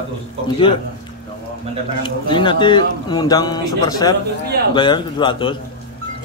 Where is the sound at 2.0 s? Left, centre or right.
Centre.